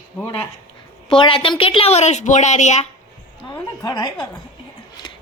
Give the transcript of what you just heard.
ભોળા. ભોળા. તમે કેટલા વર્ષ ભોળા રહ્યા? મને ઘણા બધા.